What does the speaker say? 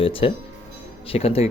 রয়েছে, সেখান থেকে।